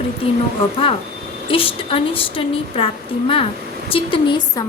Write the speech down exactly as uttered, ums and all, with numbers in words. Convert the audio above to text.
પ્રીતિનો અભાવ, ઇષ્ટ અનિષ્ટની પ્રાપ્તિમાં ચિત્તની.